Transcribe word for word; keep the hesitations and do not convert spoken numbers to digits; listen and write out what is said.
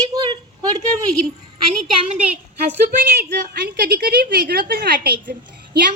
खोड खोडकर मुलगी आणि त्यामध्ये हसू पण यायचं आणि कधी कधी वेगळं पण वाटायचं. या.